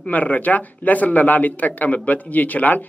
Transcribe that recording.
መረጃ ለስለላ ሊጠቀምበት ይችላል።